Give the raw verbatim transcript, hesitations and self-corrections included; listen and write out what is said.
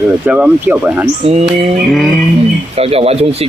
ออแต่ว่ามันเที่ยวไปหัน อืมเขาเจ้าว่าทุ่งสิ